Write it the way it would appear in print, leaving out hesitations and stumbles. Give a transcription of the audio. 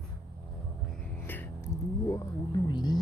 Uau, olha o.